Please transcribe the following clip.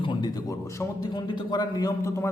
খণ্ডিত করব। সমদ্বিখণ্ডিত করার নিয়ম তো তোমাদের।